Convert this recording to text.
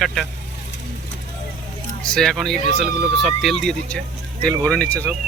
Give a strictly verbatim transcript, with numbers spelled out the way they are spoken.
সে এখন এই ভেসেলগুলোকে সব তেল দিয়ে দিচ্ছে, তেল ভরে নিচ্ছে সব।